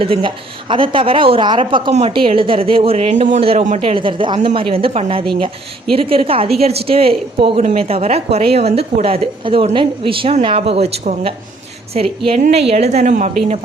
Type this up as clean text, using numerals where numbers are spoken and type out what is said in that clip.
எழுதுங்க. அதை தவிர ஒரு அரை பக்கம் மட்டும் எழுதுறது, ஒரு 2-3 தடவை மட்டும் எழுதுறது, அந்த மாதிரி வந்து பண்ணாதீங்க. இருக்க இருக்க அதிகரிச்சுட்டே போகணுமே தவிர குறைய வந்து கூடாது. அது ஒன்று விஷயம் ஞாபகம் வச்சுக்கோங்க. சரி, என்ன எழுதணும் அப்படின்னு.